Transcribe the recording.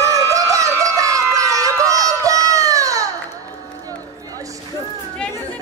Durdu, durdu da burayı buldu.